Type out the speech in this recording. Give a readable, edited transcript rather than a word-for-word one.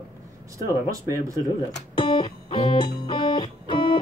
Still, I must be able to do that.